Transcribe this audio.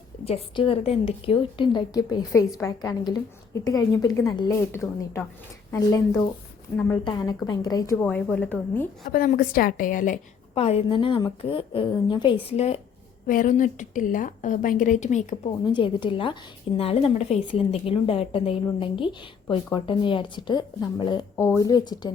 Just വെറുതെ എന്തൊക്കെയോ ഇട്ടുണ്ടാക്കിയ face pack ആണെങ്കിലും ഇട്ട് കഴിഞ്ഞപ്പോൾ എനിക്ക് നല്ലതായിട്ട് തോന്നി കേട്ടോ. നല്ല എന്തോ നമ്മൾ ടാനൊക്കെ ഭയങ്കരമായിട്ട് പോയ പോലെ തോന്നി. അപ്പോൾ നമുക്ക് സ്റ്റാർട്ട് ചെയ്യാം അല്ലേ. അപ്പോൾ ആദ്യം തന്നെ നമുക്ക് ഞാൻ ഫേസിൽ വേറെ ഒന്നും ഇട്ടിട്ടില്ല, ഭയങ്കരമായിട്ട് മേക്കപ്പ് ഒന്നും ചെയ്തിട്ടില്ല. എന്നാലും നമ്മുടെ ഫേസിൽ എന്തെങ്കിലും ഡേർട്ട് എന്തെങ്കിലും ഉണ്ടെങ്കിൽ പോയിക്കോട്ടെ എന്ന് വിചാരിച്ചിട്ട് നമ്മൾ ഓയിൽ വെച്ചിട്ട്.